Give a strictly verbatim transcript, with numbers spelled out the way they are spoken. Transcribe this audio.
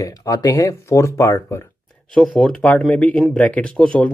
आते हैं fourth part पर। So fourth part में भी इन ब्रैकेट्स को सॉल्व।